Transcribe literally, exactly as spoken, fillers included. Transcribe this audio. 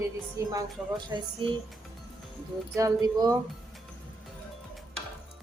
দিছি, মাংস বসাইছি, দুধ জাল দিব।